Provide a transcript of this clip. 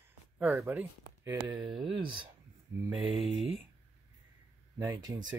All right, buddy. It is May 1960.